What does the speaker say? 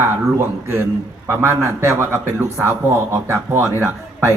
ล่วงเกินประมาณนั้น แต่ว่าก็เป็นลูกสาวพ่อออกจากพ่อนี่แหละไป